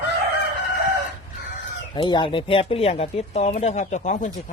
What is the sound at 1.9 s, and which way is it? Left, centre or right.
Speech, centre.